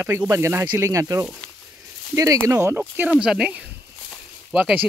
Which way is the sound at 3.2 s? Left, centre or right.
Centre.